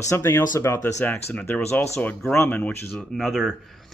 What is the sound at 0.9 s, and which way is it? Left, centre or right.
Speech, centre.